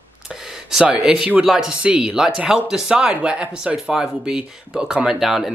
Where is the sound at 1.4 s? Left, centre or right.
Centre.